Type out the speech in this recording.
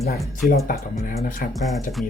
หลักที่เราตัดออกมาแล้วนะครับ ก็จะมี